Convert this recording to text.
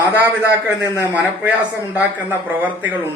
മാതാപിതാക്കളിൽ നിന്ന് മനപ്രയാസമുണ്ടാക്കുന്ന പ്രവർത്തികൾ.